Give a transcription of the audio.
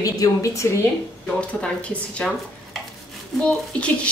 Videomu bitireyim. Ortadan keseceğim. Bu iki kişi.